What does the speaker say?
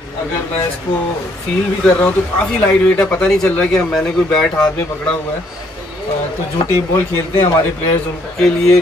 अगर मैं इसको फील भी कर रहा हूँ तो काफ़ी लाइट वेट है, पता नहीं चल रहा है कि मैंने कोई बैट हाथ में पकड़ा हुआ है। तो जो टेप बॉल खेलते हैं हमारे प्लेयर्स, उनके लिए।